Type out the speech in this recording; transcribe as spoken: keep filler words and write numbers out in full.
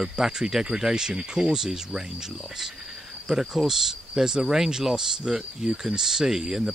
Battery degradation causes range loss. But of course, there's the range loss that you can see in the